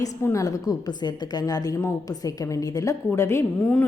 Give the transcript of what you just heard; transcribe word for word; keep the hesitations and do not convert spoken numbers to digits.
Spoon அளவுக்கு உப்பு சேர்த்துக்கங்க. அதிகமாக உப்பு சேர்க்க வேண்டியதில்லை. கூடவே மூணு.